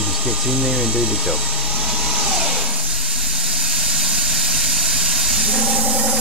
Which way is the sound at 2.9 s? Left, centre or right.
Centre.